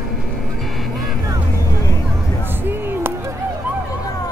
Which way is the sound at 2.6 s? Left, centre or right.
Right.